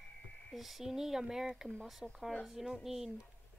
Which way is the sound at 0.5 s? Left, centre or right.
Centre.